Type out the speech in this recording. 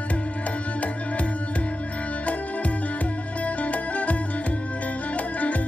(no speech)